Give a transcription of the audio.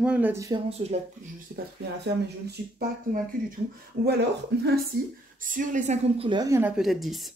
Moi, la différence, je sais pas très bien la faire, mais je ne suis pas convaincue du tout. Ou alors, ainsi, sur les 50 couleurs, il y en a peut-être 10.